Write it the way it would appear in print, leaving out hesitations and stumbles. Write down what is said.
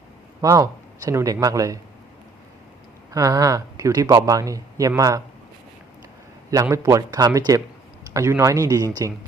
ว้าว ฉันดูเด็กมากเลย ฮ่าฮ่าผิวที่บอบบางนี่เยี่ยมมาก หลังไม่ปวดขาไม่เจ็บ อายุน้อยนี่ดีจริงๆ